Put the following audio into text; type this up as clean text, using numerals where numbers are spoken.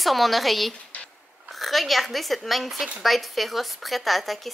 Sur mon oreiller. Regardez cette magnifique bête féroce prête à attaquer.